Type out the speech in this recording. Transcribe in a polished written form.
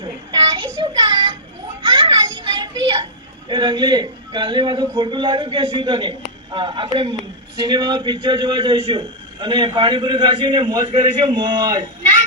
તારે શું કામ? હું આ હાલી મારા પિયર. એ રંગલી, કાલની વાતો ખોટું લાગ્યું કે શું તને? આપણે સિનેમામાં પિક્ચર જોવા જઈશું અને પાણીપુરી ખાઈશું ને મોજ કરીશું, મોજ. ના.